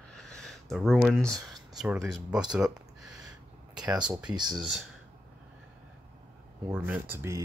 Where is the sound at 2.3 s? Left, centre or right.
Centre.